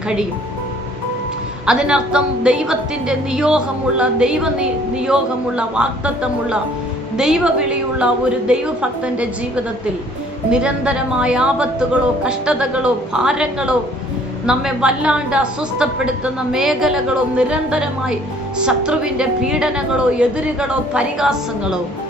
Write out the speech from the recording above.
കഴിയും. അതിനർത്ഥം ദൈവത്തിന്റെ നിയോഗമുള്ള, ദൈവ നിയോഗമുള്ള, വാഗ്ദത്തമുള്ള, ദൈവവിളിയുള്ള ഒരു ദൈവഭക്തന്റെ ജീവിതത്തിൽ നിരന്തരമായ ആപത്തുകളോ കഷ്ടതകളോ ഭാരങ്ങളോ നമ്മെ വല്ലാണ്ട് അസ്വസ്ഥപ്പെടുത്തുന്ന മേഖലകളോ നിരന്തരമായി ശത്രുവിന്റെ പീഡനങ്ങളോ എതിരുകളോ പരിഹാസങ്ങളോ.